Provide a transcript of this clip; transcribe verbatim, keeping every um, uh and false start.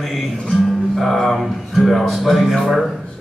Um, who else? Lenny Miller.